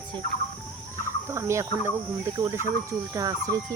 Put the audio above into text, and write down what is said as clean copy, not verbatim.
তো আমি এখন দেখো ঘুম থেকে উঠে সবে চুলটা আঁচড়েছি।